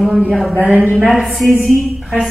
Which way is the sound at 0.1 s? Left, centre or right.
Centre.